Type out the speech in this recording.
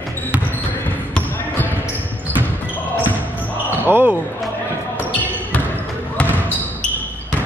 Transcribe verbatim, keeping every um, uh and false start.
Oh.